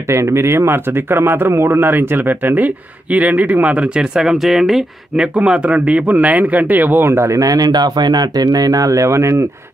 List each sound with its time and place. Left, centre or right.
0.1 s speech: right
7.1 s speech: right
7.3 s speech: right